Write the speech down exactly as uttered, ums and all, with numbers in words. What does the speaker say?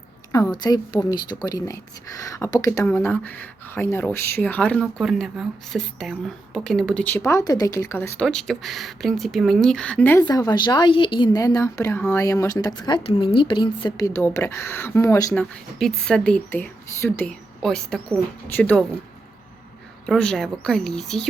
Цей повністю корінець. А поки там вона хай нарощує гарну корневу систему. Поки не буду чіпати, декілька листочків, в принципі, мені не заважає і не напрягає. Можна так сказати, мені, в принципі, добре. Можна підсадити сюди ось таку чудову рожеву калізію.